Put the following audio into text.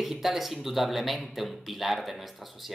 Digital es indudablemente un pilar de nuestra sociedad.